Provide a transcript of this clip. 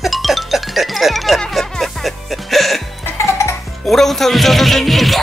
오랑우탄 의사 선생님.